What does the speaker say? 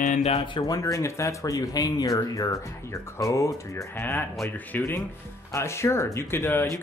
And if you're wondering if that's where you hang your coat or your hat while you're shooting, sure, you could